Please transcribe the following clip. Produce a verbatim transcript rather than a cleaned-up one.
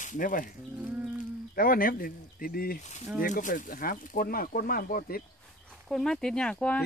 เหน็บไว้ แต่ว่าเหน็บดีดีดีก็ไปหาก้นมาก้นมาบ่ติด คนมาติดยากกว่า